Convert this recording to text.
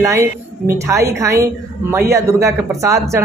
लाई, मिठाई खाई, मैया दुर्गा के प्रसाद चढ़ा।